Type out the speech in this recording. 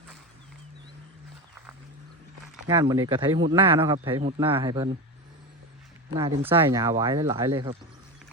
งานมื้อนี้ก็ไถหุดหน้าเนาะครับไถหุดหน้าให้เพิ่น หน้าดินทรายหญ้าหวายหลายๆเลยครับ